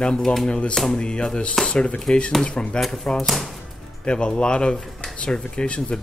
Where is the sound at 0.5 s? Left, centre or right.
Left.